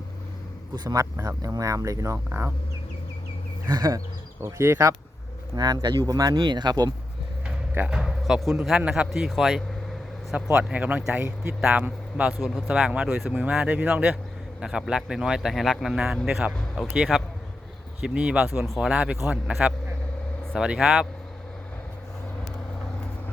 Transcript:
พุสมัดนะครับงามๆเลยพี่น้องเอา โอเคครับ งานก็อยู่ประมาณนี้นะครับผม ก็ขอบคุณทุกท่านนะครับ ที่คอย support ให้กำลังใจติดตามบ่าวสวนทศว่างมาโดยเสมอมาเด้อพี่น้องเด้อนะครับรักน้อยๆแต่ให้รักนานๆเด้อครับโอเคครับ คลิปนี้บ่าวสวนขอลาไปก่อนนะครับ สวัสดีครับ